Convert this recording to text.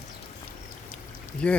Yeah.